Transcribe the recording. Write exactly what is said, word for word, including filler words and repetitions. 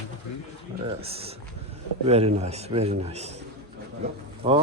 Yes. Very nice, very nice.